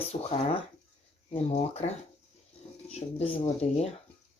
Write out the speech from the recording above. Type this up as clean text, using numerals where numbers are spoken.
Суха, не мокра, щоб без води.